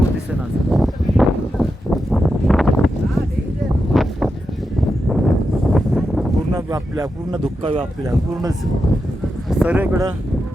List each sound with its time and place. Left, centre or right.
0.7 s a sound: centre
7.6 s speech: right
9.5 s speech: centre